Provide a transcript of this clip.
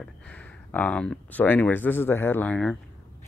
So anyways, this is the headliner.